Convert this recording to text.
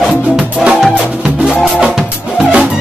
(no speech)